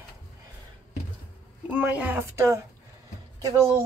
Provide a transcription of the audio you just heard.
You might have to give it a little